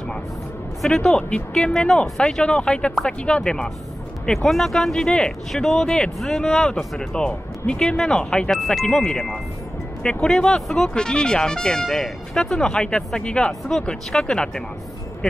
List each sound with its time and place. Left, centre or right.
0.8 s speech: centre
8.5 s speech: centre